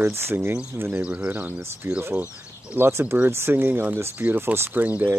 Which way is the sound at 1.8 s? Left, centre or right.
Right.